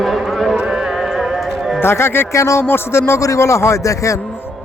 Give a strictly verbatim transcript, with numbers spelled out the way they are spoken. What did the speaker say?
ঢাকাকে কেন মসজিদের নগরী বলা হয় দেখেন।